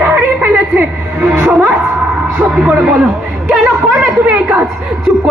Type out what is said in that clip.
হারিয়ে ফেলেছে। সমাজ, সত্যি করে বলো, কেন করলে তুমি এই কাজ? চুপ।